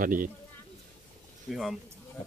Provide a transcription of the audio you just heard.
อดี พี่หอม ครับ